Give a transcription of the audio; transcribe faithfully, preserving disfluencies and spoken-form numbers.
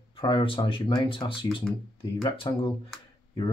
Prioritize your main tasks using the rectangle, your